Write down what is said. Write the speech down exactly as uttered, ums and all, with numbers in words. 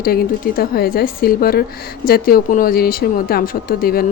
এটা কিন্তু তিতা হয়ে যায়। সিলভার জাতীয় কোনো জিনিসের মধ্যে আমসত্ত্ব দিবেন।